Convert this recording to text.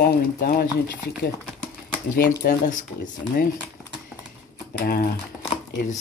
Então a gente fica inventando as coisas, né? Pra eles.